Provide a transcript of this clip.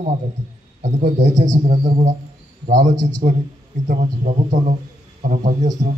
మాట్లాడతారు. అందుకని దయచేసి మీరందరూ కూడా ఆలోచించుకొని ఇంత మంచి ప్రభుత్వంలో మనం పనిచేస్తున్నాం.